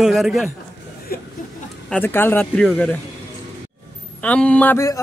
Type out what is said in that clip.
हो गरे क्या आज काल रात्रि हो गरे। आम्मा।